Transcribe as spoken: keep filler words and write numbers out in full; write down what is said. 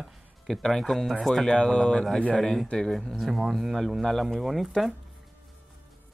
Que traen como un Trae hasta como la foileado medalla ahí. Diferente, güey. Ujú. Simón. Una Lunala muy bonita.